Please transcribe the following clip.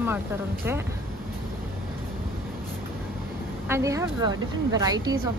ಮಾಡ್ತಾರಂತೆ. And they have different varieties of